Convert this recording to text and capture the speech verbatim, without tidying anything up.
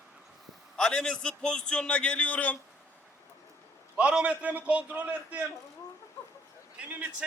Alemin zıt pozisyonuna geliyorum. Barometremi kontrol ettim. Pimimi çek.